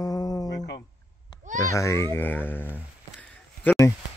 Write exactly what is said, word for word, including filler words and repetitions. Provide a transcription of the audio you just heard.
Welcome. 아이고. 그래.